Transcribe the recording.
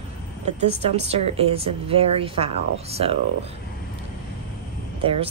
But this dumpster is very foul, so there's